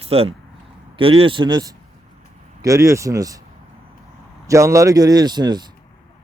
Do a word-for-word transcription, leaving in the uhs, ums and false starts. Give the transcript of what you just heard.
Lütfen. Görüyorsunuz. Görüyorsunuz. Canları görüyorsunuz.